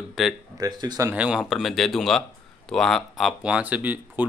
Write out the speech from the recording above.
Description है वहाँ पर मैं दे दूँगा, तो वहाँ आप वहाँ से भी फुल।